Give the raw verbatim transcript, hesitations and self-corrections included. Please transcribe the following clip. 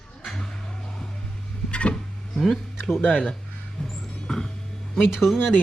หืมทะลุได้เหรอ ไม่ถึงอะดิ